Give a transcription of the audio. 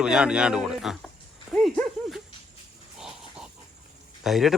ഞാനുണ്ട് കൂടെ. ആ, ധൈര്യമായിട്ട്.